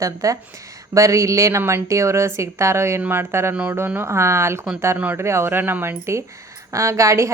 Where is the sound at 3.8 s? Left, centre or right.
Right.